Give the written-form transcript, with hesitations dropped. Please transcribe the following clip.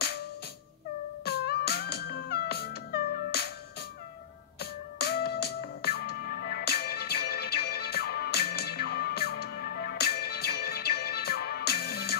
(no speech)